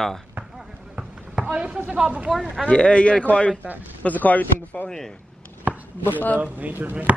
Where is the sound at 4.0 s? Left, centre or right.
Left.